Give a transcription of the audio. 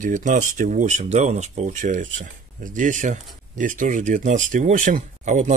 19,8, да, у нас получается. Здесь тоже 19,8. А вот на